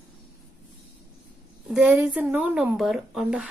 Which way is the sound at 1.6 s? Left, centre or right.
Centre.